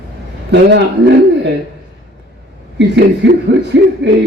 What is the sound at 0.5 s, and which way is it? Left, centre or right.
A man's voice, right.